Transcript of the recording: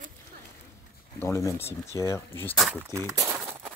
Dans le même cimetière, juste à côté.